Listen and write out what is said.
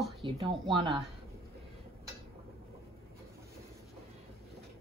You don't want to